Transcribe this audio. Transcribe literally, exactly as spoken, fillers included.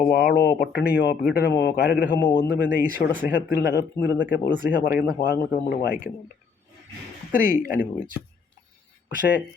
വാളോ പട്ടിണിയോ പീഡനമോ കാരാഗൃഹമോ ഒന്നും എന്നെ ഈശോയുടെ സ്നേഹത്തിൽ അകറ്റുന്നില്ലെന്നൊക്കെ പൗലോസ് ശ്ലീഹ പറയുന്ന ഭാഗങ്ങളൊക്കെ നമ്മൾ വായിക്കുന്നുണ്ട്. ഒത്തിരി അനുഭവിച്ചു. പക്ഷേ.